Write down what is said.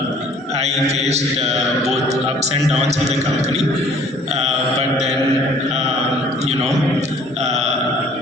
I faced both ups and downs with the company, but then.